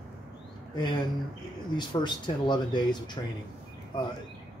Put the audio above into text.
And these first 10, 11 days of training,